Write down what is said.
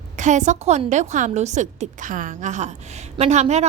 ใครสักคนด้วยความรู้สึกติดค้างอะค่ะ มันทำให้เรา